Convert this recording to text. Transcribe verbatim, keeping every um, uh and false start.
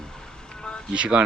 이 시간.